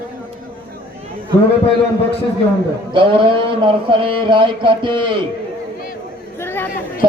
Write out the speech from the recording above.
घोडे पैलवान बक्षीस घेऊन जा. गौरव नरसाळे रायकाटे.